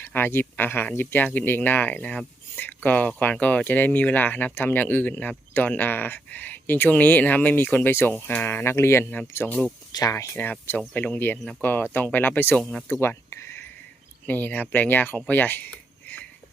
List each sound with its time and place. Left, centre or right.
0.0 s speech: left
8.6 s speech: left
9.9 s speech: left
10.3 s speech: left
11.6 s speech: left
12.5 s speech: centre
12.9 s a sound: left
14.3 s speech: left